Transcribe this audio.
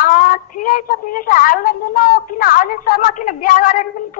ठिकै छ, ठिकै छ, हाल्न दिनु। किन अहिलेसम्म किन बिहा गरेर पनि।